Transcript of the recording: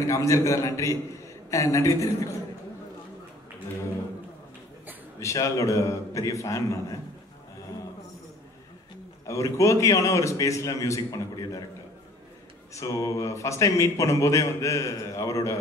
எனக்கு அமைஞ்சிருக்கிறதா நன்றி தெரிவித்துக்கிறேன். விஷாலோட பெரிய ஃபேன் நான். ஒரு குவர்க்கியான ஒரு ஸ்பேஸில் மியூசிக் பண்ணக்கூடிய director. So first time meet பண்ணும்போதே வந்து அவரோட